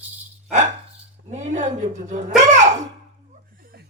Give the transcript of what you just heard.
ఆ? నేనే అని చెప్తా చూడరా. చెప్పు!